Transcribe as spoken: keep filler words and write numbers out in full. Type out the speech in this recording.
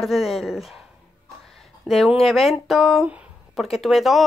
Del, de un evento, porque tuve dos.